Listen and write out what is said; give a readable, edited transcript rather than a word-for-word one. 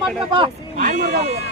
ఇక్కడ వచ్చేసి.